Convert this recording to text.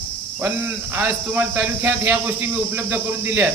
पण आज तुम्हाला तालुक्यात ह्या गोष्टी मी उपलब्ध करून दिल्या.